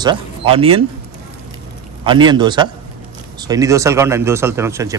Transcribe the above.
Onion dosa. So ఎన్ని దోశలు కావాలంటే అన్ని దోశలు తినొచ్చు అని.